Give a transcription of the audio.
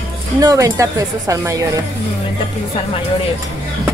90 pesos al mayoreo. 90 pesos al mayoreo.